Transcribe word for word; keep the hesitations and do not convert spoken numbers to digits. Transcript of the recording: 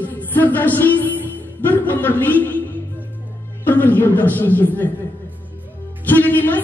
Sirdoshingiz, bir umrlik umr yo'ldoshingizni. Kelin emas.